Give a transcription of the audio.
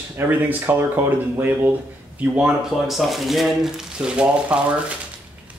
Everything's color-coded and labeled. If you want to plug something in to the wall power,